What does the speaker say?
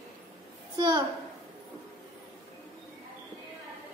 च.